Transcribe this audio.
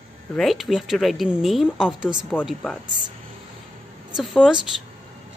Right? We have to write the name of those body parts. So first,